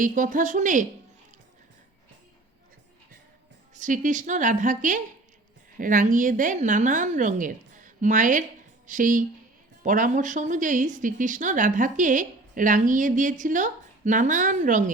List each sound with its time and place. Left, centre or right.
0.0 s a woman's voice: right
3.8 s a woman's voice: right